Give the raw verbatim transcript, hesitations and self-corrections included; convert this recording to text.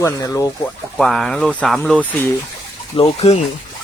อ้วนเนี่ยโลกว่านะโลสามโลสี่ โลครึ่ง